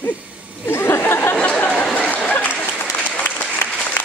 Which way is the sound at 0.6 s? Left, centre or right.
Left.